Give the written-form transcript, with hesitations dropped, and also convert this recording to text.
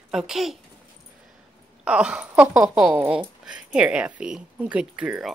Okay. Oh, here, Effie. Good girl.